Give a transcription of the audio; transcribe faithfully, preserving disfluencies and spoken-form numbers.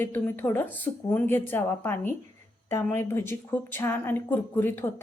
तुम्ही थोडं सुकवून घेत जावा पाणी, त्यामुळे भजी खूप छान आणि कुरकुरीत होतात.